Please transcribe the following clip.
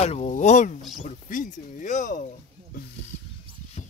El bogón, por fin se me dio.